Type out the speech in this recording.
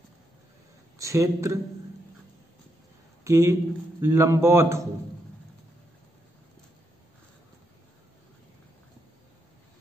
क्षेत्र के लंबवत हो।